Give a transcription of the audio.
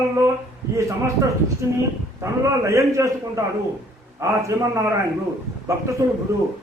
ఈ సమస్త సృష్టిని తనలో లయం చేసుకుంటాడు. ఆ శ్రీమన్నారాయణుడు భక్త సులభుడు.